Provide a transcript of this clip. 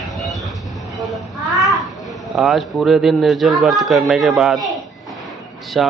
आज पूरे दिन निर्जल व्रत करने के बाद शाम।